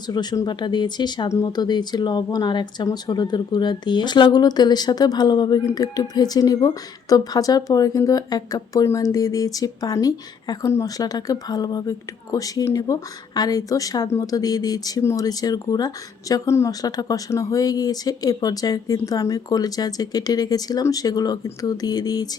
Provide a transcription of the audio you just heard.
রসুন বাটা দিয়েছি, স্বাদ মতো দিয়েছি লবণ আর 1 চামচ হলুদের গুঁড়া দিয়ে মশলাগুলো তেলের সাথে ভালোভাবে কিন্তু একটু ভেজে নিব। তো ভাজার পরে কিন্তু 1 কাপ পরিমাণ দিয়ে দিয়েছি পানি। এখন মশলাটাকে ভালোভাবে একটু কষিয়ে নেব। আর এই তো স্বাদ মতো দিয়ে দিয়েছি মরিচের গুঁড়া। যখন মশলাটা কষানো হয়ে গিয়েছে এ পর্যায়ে কিন্তু আমি কলিজা যে কেটে রেখেছিলাম সেগুলো কিন্তু দিয়ে দিয়েছি।